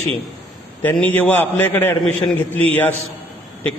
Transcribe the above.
त्यांनी जेव्हा आपल्याकडे ॲडमिशन घेतली या.